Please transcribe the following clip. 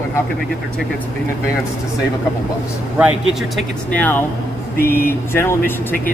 And how can they get their tickets in advance to save a couple bucks? Right, get your tickets now. The general admission ticket